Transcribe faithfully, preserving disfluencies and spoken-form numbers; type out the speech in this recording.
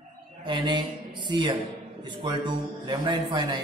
N A C L equal to lambda infinite.